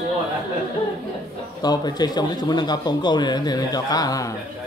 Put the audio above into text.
Tau pes tsawg xyoo twb tsis muaj neeg nqa phau nkauj li, nco qab na.